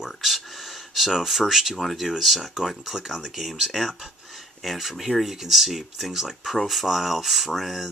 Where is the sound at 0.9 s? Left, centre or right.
Centre.